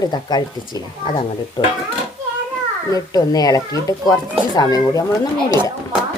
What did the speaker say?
ഒരു തക്കാളി ഇട്ടിച്ചിന്, അതങ്ങോട്ട് ഇട്ട് കൊടുക്കും. എന്നിട്ടൊന്ന് ഇളക്കിയിട്ട് കുറച്ച് സമയം കൂടി നമ്മളൊന്ന് മൂടിയിടാം.